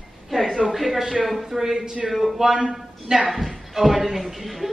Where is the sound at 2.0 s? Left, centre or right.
Centre.